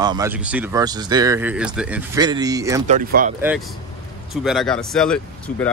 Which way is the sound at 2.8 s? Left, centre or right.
Right.